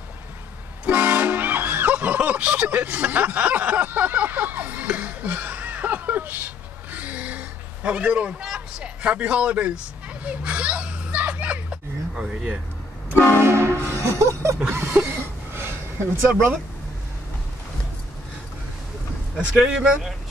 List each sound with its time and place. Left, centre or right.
0.8 s toot: right
13.4 s train horn: right
14.7 s a sound: right
19.3 s speech: centre